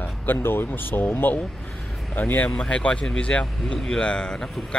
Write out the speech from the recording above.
Cân đối một số mẫu như em hay coi trên video, ví dụ như là nắp thùng.